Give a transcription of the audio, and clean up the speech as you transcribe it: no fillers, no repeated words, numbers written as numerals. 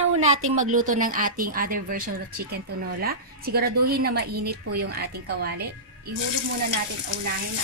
Nating magluto ng ating other version of chicken tinola. Siguraduhin na mainit po yung ating kawali. Ihulog muna natin unahin.